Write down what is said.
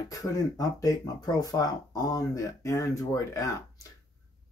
I couldn't update my profile on the Android app.